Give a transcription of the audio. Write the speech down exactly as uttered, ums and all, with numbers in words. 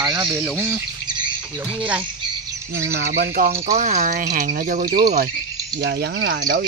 Nó bị lủng lủng dưới đây, nhưng mà bên con có hàng ở cho cô chú rồi, giờ vẫn là đổ.